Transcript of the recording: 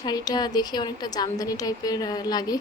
শাড়িটা দেখে অনেকটা জামদানি টাইপের লাগে।